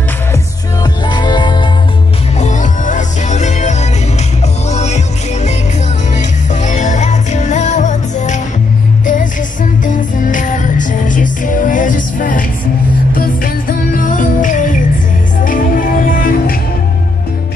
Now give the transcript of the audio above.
It's true la la la. Ooh, I should be running. Ooh, you keep me coming for ya. Back to the hotel. There's just some things that never change. You say we're just friends, but friends don't know the way you taste. La la la.